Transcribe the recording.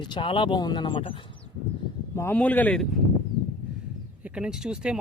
చాలా బాగుందన్నమాట, మామూలుగా లేదు. ఇక్కడ నుంచి చూస్తే.